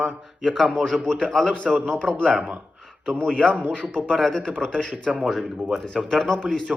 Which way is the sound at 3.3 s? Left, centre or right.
Centre.